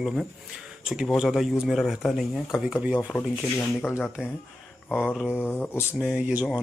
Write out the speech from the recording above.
में, चूँकि बहुत ज़्यादा यूज़ मेरा रहता नहीं है, कभी कभी ऑफ रोडिंग के लिए हम निकल जाते हैं और उसमें ये जो ऑन।